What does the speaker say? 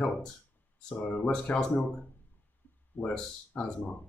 Helped. So less cow's milk, less asthma.